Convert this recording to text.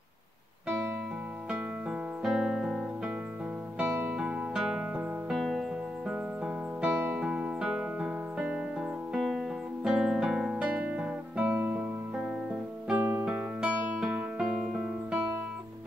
(no speech)